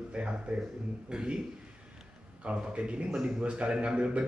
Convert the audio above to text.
THT UI. Kalau pakai gini mending gue sekalian ngambil.